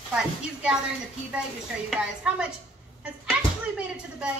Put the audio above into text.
But he's gathering the pea bag to show you guys how much has actually made it to the bag.